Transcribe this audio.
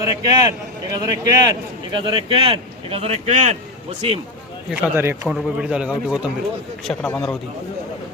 1051, 1051, 1051, 1051, Wasim. 1051 रुपये bit झालं गावठी कोथंबीर, शेकडा 15 होती.